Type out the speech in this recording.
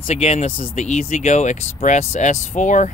Once again, this is the E-Z-GO Express S4.